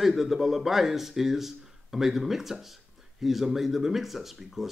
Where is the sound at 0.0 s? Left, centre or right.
Centre.